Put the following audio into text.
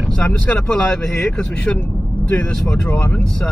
So I'm just going to pull over here because we shouldn't do this while driving. So.